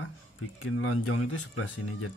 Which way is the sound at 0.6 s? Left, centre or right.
Left.